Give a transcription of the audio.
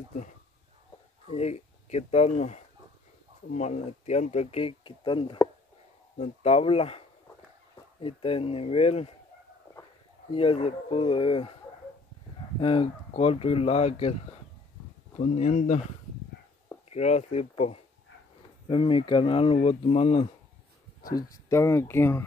Y quitando, maneteando aquí, quitando la tabla. Está en nivel. Y ya se pudo ver cuatro laques poniendo. Gracias por ver mi canal Guatemala. Suchitán aquí.